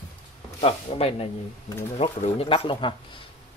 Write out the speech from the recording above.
Rồi, cái bên này nó rót rượu nhức nách luôn ha.